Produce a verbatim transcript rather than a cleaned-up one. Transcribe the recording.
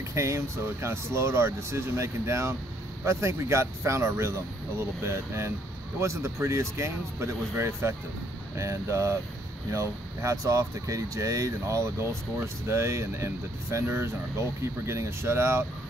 Game, so it kind of slowed our decision making down. But I think we got found our rhythm a little bit, and it wasn't the prettiest games, but it was very effective. And uh, you know, hats off to Katie Jade and all the goal scorers today, and, and the defenders and our goalkeeper getting a shutout.